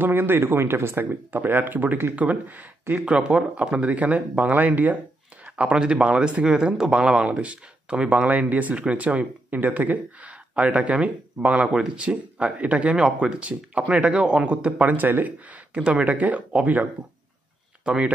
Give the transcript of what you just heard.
প্রথমে কিন্তু এরকম ইন্টারফেস থাকবে। তারপর অ্যাড কিবোর্ডে ক্লিক করবেন। ক্লিক করার পর আপনাদের এখানে বাংলা ইন্ডিয়া, আপনারা যদি বাংলাদেশ থেকে হয়ে থাকেন তো বাংলা বাংলাদেশ, তো আমি বাংলা ইন্ডিয়া সিলেক্ট করে নিচ্ছি, আমি ইন্ডিয়া থেকে। আর এটাকে আমি বাংলা করে দিচ্ছি, আর এটাকে আমি অফ করে দিচ্ছি। আপনারা এটাকেও অন করতে পারেন চাইলে, কিন্তু আমি এটাকে অফই রাখবো। তো আমি এটা